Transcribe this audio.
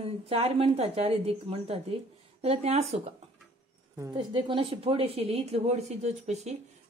चार म्हणटा, चारी दीक म्हणटा ती जाल्यार तें आसूका. तशें देखून अशी फोड आशिल्ली इतली व्हड शिजोवची पशी.